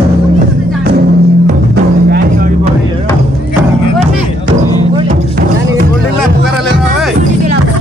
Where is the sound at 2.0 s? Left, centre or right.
Right.